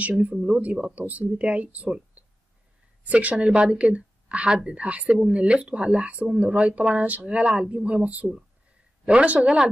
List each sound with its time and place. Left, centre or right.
0.2 s speech: right
3.0 s speech: right